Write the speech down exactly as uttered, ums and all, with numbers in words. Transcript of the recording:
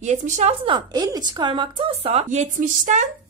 yetmiş altıdan elli çıkarmaktansa yetmişten